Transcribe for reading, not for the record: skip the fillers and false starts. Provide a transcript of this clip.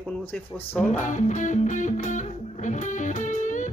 Quando você for solar.